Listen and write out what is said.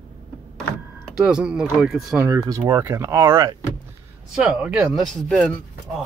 Doesn't look like the sunroof is working. All right. So again, this has been